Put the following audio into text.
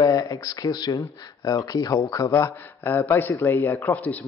Excursion, keyhole cover. Basically, Croft do some